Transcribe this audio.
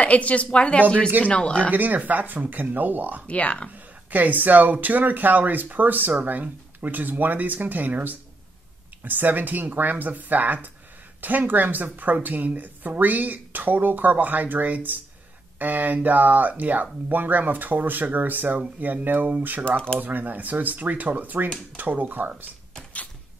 It's just, why do they have to use canola? They're getting their fat from canola. Yeah. Okay, so 200 calories per serving, which is one of these containers, 17 grams of fat, 10 grams of protein, 3 total carbohydrates, and 1 gram of total sugar. So yeah, no sugar alcohols or anything like that. So it's three total carbs.